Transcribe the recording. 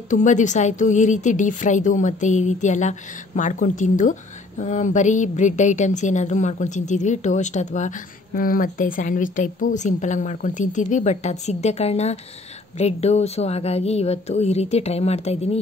ತುಂಬ ದಿವಸ ಆಯಿತು ಈ ರೀತಿ ಡೀಪ್ ಫ್ರೈದು ಮತ್ತು ಈ ರೀತಿ ಎಲ್ಲ ಮಾಡ್ಕೊಂಡು ತಿಂದು. ಬರೀ ಬ್ರೆಡ್ ಐಟಮ್ಸ್ ಏನಾದರೂ ಮಾಡ್ಕೊಂಡು ತಿಂತಿದ್ವಿ, ಟೋಸ್ಟ್ ಅಥವಾ ಮತ್ತು ಸ್ಯಾಂಡ್ವಿಚ್ ಟೈಪು ಸಿಂಪಲಾಗಿ ಮಾಡ್ಕೊಂಡು ತಿಂತಿದ್ವಿ. ಬಟ್ ಅದು ಸಿಗದೆ ಕಾರಣ ಬ್ರೆಡ್ಡು, ಸೊ ಹಾಗಾಗಿ ಇವತ್ತು ಈ ರೀತಿ ಟ್ರೈ ಮಾಡ್ತಾಯಿದ್ದೀನಿ.